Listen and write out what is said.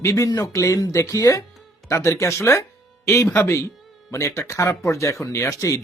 বিভিন্ন ক্লেম দেখিয়ে তাদেরকে আসলে এইভাবেই মানে একটা খারাপ পর্যায়ে এখন নিয়ে আসছে এই।